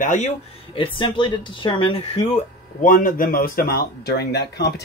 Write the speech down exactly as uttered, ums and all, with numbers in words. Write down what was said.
Value. It's simply to determine who won the most amount during that competition.